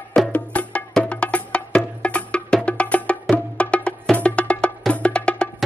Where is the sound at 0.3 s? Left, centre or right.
Centre.